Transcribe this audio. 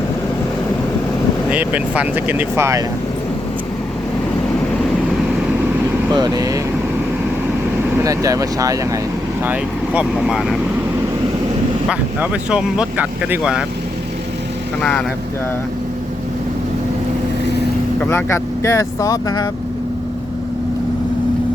นี่เป็นฟัน Skinify นะครับ ripper นี้ ไม่แน่ใจว่าใช้ยังไง ใช้คว่ำลงมานะครับ ไปเราไปชมรถกัดกันดีกว่านะครับ ข้างหน้านะครับจะ กำลังกัดแก้ soft นะครับ